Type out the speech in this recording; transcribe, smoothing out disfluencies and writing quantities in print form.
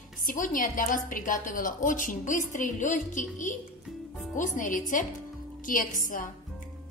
Сегодня я для вас приготовила очень быстрый, легкий и вкусный рецепт кекса.